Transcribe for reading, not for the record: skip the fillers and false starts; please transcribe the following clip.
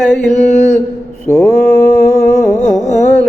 சோலை.